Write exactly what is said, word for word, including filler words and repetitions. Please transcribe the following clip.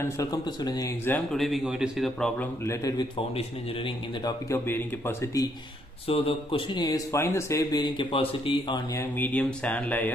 Friends, welcome to Civil Engineering Exam. Today we are going to see the problem related with foundation engineering in the topic of bearing capacity. So the question is, find the safe bearing capacity on a medium sand layer.